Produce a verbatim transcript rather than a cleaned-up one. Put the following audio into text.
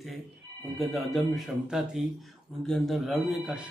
थे, उनके अंदर अदम्य क्षमता थी, उनके अंदर लड़ने का।